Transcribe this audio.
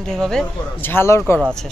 এভাবে ঝালর করা আছে।